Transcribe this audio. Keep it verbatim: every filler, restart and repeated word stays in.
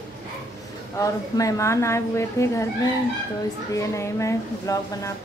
और मेहमान आए हुए थे घर में, तो इसलिए नहीं मैं ब्लॉग बना।